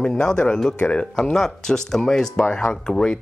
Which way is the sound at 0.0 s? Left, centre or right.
Centre.